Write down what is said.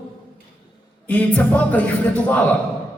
І ця палка їх врятувала.